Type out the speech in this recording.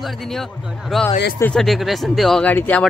गरिदिने हो। र यस्तै छ डेकोरेसन त्यो अगाडि त्यहाँबाट।